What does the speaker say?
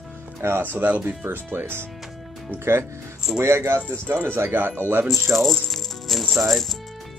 So that'll be first place. Okay, the way I got this done is I got 11 shells inside.